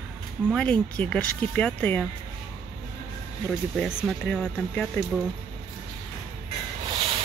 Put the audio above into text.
Маленькие горшки пятые. Вроде бы я смотрела, там пятый был.